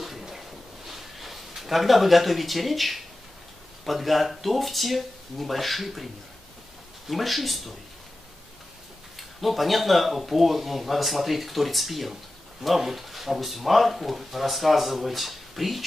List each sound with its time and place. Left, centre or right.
0.2 s a sound: centre
3.8 s speech: centre
7.1 s speech: centre
9.4 s speech: centre